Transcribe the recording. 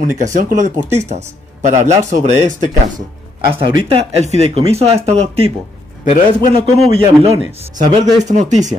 Comunicación con los deportistas para hablar sobre este caso. Hasta ahorita el fideicomiso ha estado activo, pero es bueno como Villamelones saber de esta noticia.